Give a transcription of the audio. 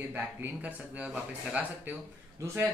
Back clean कर सकते हो और वापस लगा सकते हो। दूसरा।